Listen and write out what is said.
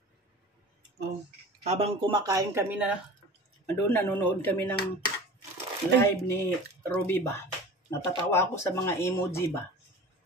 Oh, habang kumakain kami na, doon nanonood kami ng live ni Ruby ba. Natatawa ako sa mga emoji ba.